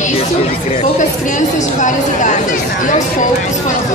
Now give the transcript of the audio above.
Início, poucas crianças de várias idades, e aos poucos foram.